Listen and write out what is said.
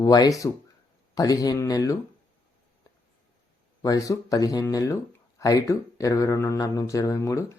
వయసు 15 నెలలు. వయసు 15 నెలలు. హైటు 22.5 నుంచి 23.